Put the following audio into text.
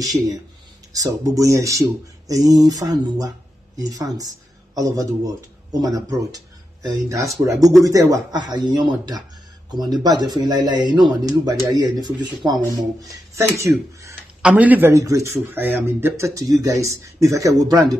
Ṣe yẹn. So gbogbo yẹn ṣe o, ẹ̀yin fan wa, ẹ̀yin fans all over the world, home and abroad, in diaspora, gbogbo ibi tẹ́ ẹ wà, àyè yẹn mọ̀ dà, kò mọ̀ ní bàjẹ́ fún yín láéláé. Ẹ̀yin náà wọ́n ní lùgbàdì ayé ẹ̀ ní fojú sunkún àwọn ọmọ. Thank you. I'm really very grateful. I am indebted to you guys. Mi fẹ́ kẹ́ wo brand.